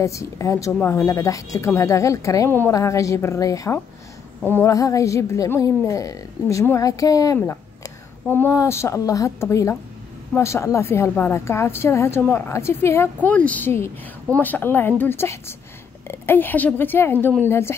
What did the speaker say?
ها نتوما هنا بعدا حط لكم هذا غير الكريم، وموراها غيجيب الريحة، وموراها غيجيب المهم المجموعة كاملة. وما شاء الله هاد الطبيله ما شاء الله فيها البركة، عرفتي راه هانتوما عرفتي فيها كل شيء، وما شاء الله عنده لتحت اي حاجة بغيتيها عنده من لتحت.